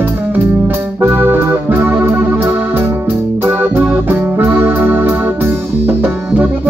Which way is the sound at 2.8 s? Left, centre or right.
Right.